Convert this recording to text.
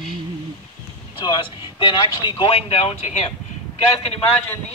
To us than actually going down to him. You guys can imagine.